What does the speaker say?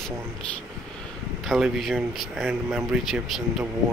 Phones, televisions and memory chips in the world.